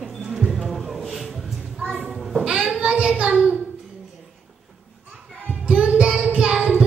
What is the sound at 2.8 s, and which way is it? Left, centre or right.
Child singing, right.